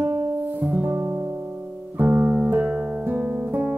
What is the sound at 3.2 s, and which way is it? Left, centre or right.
Guitar, centre.